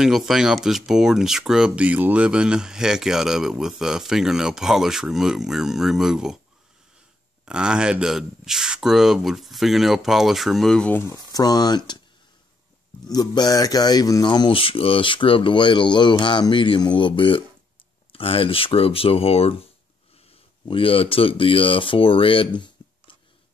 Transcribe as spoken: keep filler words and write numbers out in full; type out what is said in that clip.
Single thing off this board and scrubbed the living heck out of it with uh, fingernail polish remo- removal. I had to scrub with fingernail polish removal, the front, the back. I even almost uh, scrubbed away the low, high, medium a little bit. I had to scrub so hard. We uh, took the uh, four red.